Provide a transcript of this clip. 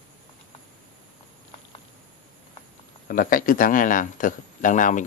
Đó là cách Đức Thắng hay làm. Thực đằng nào mình.